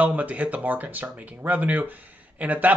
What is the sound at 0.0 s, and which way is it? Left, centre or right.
Speech, right.